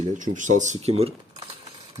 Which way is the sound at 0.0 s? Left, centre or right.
Right.